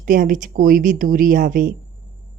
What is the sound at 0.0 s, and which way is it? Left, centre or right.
Speech, right.